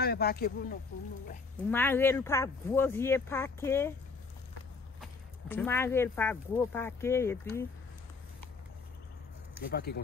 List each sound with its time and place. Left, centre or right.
0.0 s speech: left
1.7 s speech: centre
5.0 s speech: centre
9.7 s speech: left